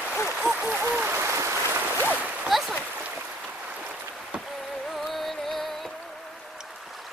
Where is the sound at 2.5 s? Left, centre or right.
Centre.